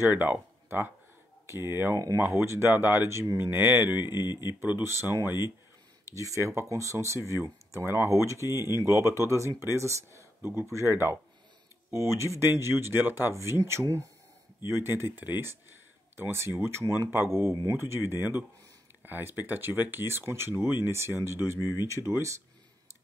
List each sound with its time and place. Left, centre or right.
0.0 s speech: right
4.0 s speech: left
4.8 s speech: right
6.0 s speech: right
21.5 s speech: left
21.8 s speech: right